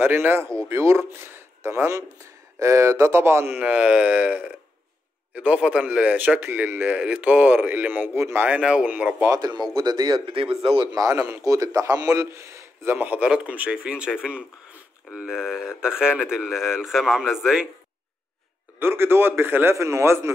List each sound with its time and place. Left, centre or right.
0.0 s a man's voice: right
3.5 s speech: centre; by 8.5 s right
8.5 s speech: centre
9.3 s speech: right
11.1 s a man's voice: right
11.4 s a man's voice: right
12.9 s speech: right; by 17.6 s centre
18.8 s a man's voice: right
19.7 s a man's voice: right